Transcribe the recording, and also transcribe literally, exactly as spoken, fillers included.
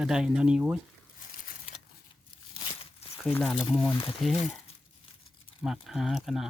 ได้แนวนี้โอ้ย เคยลาละมวนแต่เท้ มักหาขนาด.